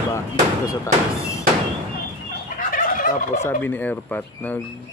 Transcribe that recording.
Dito sa taas. Tapos sabi ni Erpat, nag